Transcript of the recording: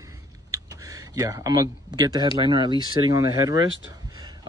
Yeah, I'm gonna get the headliner at least sitting on the headrest.